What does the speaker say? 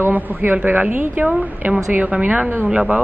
Luego hemos cogido el regalillo, hemos seguido caminando de un lado para